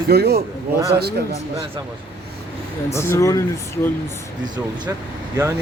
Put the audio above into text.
Yo, o başka, ben Ben sen başla. Nasıl Yani sizin rolünüz. Dizi olacak. Yani.